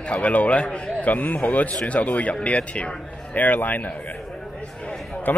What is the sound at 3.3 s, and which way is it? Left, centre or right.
Speech, left.